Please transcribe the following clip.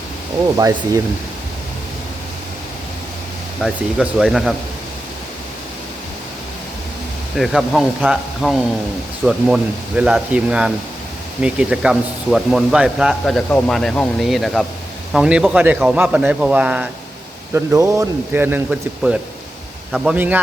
โอ้ บายศรีมัน บายศรีก็สวยนะครับ นี่ครับห้องพระห้องสวดมนต์ เวลาทีมงานมีกิจกรรมสวดมนต์ไหว้พระก็จะเข้ามาในห้องนี้นะครับ ห้องนี้บ่ค่อยได้เข้ามาปานใด เพราะว่าโดนๆ เทื่อหนึ่งเพิ่นสิเปิด ถ้าบ่มีงาน